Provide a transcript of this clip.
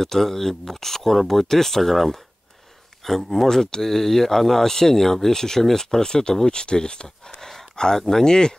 Это скоро будет 300 грамм. Может, она осенняя, если еще месяц прорастет, то будет 400. А на ней.